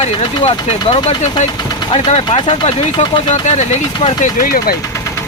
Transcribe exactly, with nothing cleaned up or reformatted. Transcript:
રજૂઆત છે, બરોબર છે સાહેબ? અને તમે પાછળ પણ જોઈ શકો છો, અત્યારે લેડીઝ પણ છે, જોઈ લો ભાઈ.